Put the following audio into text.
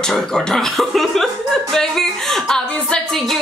Take her down. Baby, I be sexy, you.